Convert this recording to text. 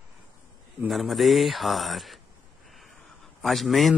नर्मदे हर. आज मेन.